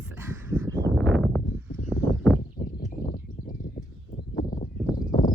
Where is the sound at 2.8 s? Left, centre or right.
Left.